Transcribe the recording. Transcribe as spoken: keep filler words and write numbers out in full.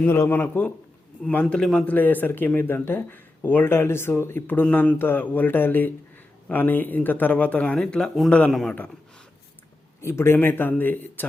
ఇందులో మనకు monthly monthly అయ్యేసరికి ఏమైందంటే వోల్టాలిటీస్ ఇప్పుడున్నంత వోల్టాలిటీ కానీ ఇంకా తర్వాత కానీ ఇట్లా ఉండదన్నమాట. ఇప్పుడు ఏమవుతుంది?